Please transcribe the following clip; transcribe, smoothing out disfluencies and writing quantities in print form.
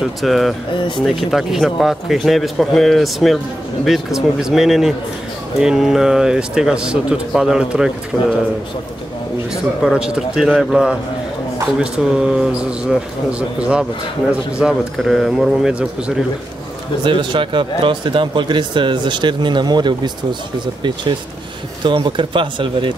Tudi nekaj takih napak, ki jih ne bi sploh smeli biti, ko smo bili zmenjeni in iz tega so tudi padale trojke, tako da v bistvu prva četrtina je bila v bistvu za pozabiti, ne za pozabiti, ker moramo imeti za opozorilo. Zdaj vas čaka prosti dan, pol greste za 4 dni na morje, v bistvu še za 5, 6. To vam bo kar pasalo verjetno.